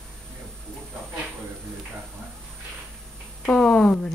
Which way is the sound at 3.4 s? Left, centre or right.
Centre.